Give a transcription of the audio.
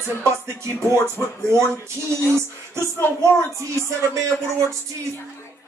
And busted keyboards with worn keys. There's no warranty, said a man with orange teeth.